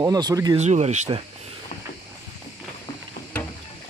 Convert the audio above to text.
Ondan sonra geziyorlar işte.